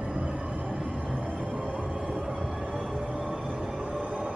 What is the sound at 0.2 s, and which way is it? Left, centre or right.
Train, right.